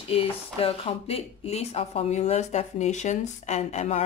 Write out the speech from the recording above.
Is the complete list of formulas, definitions, and MRS.